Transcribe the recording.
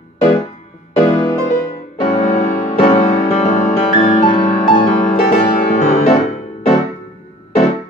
(no speech)